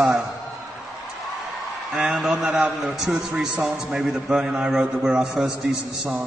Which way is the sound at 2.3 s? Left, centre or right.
Centre.